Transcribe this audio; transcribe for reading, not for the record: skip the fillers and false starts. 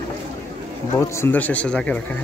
बहुत सुंदर से सजा के रखा है।